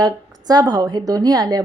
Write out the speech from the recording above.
चा भाव हे दोन्ही आल्या.